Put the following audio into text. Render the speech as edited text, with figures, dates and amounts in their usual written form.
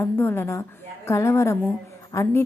ఆందోళన, కలవరము అన్ని.